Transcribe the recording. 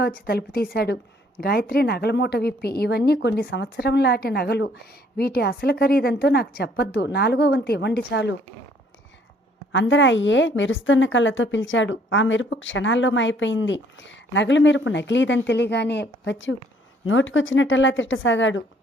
వచ్చి తలుపు తీశాడు. గాయత్రి నగల మూట విప్పి, ఇవన్నీ కొన్ని సంవత్సరంలాటి నగలు, వీటి అసలు ఖరీదంతో నాకు చెప్పొద్దు, నాలుగో వంతు ఇవ్వండి చాలు. అందరూ అయ్యే మెరుస్తున్న కళ్ళతో పిలిచాడు. ఆ మెరుపు క్షణాల్లో మాయపోయింది. నగల మెరుపు నకిలీదని తెలియగానే పచ్చి నోటికొచ్చినట్టల్లా తిట్టసాగాడు.